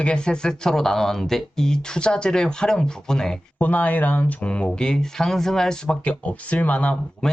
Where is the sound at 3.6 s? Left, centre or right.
Left.